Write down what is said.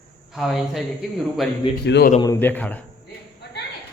હા, એ થાય કે કેવી રૂપારી બેઠી, જો તમને દેખાડા.